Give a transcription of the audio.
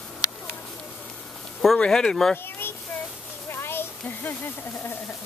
Where are we headed, Mur? Very thirsty, right?